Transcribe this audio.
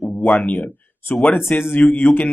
1 year. So what it says is you can